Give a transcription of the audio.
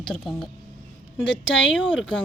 கொடுத்துருக்காங்க. இந்த டையும் இருக்காங்க.